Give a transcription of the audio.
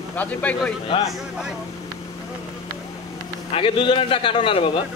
রাজীব ভাই কই? আগে দুজনেরটা কাটো না রে বাবা।